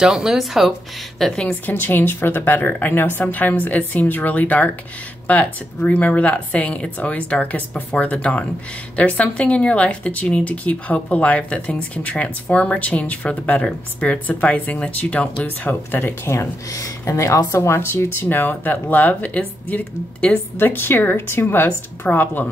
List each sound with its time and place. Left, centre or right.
0.0 s speech: centre
1.5 s a woman's voice: left
13.6 s speech: centre
14.0 s a woman's voice: left
16.3 s speech: left
20.5 s a woman's voice: left